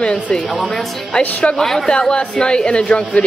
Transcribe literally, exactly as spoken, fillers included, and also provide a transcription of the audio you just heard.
Allomancy. Allomancy? I struggled with that last night in a drunk video.